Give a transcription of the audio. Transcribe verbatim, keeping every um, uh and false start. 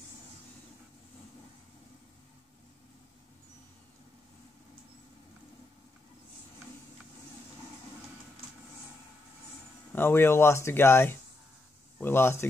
Oh, we have lost a guy. We lost a